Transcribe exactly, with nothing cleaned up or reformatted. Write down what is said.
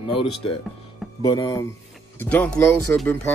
Notice that. But um, the Dunk Lows have been popular.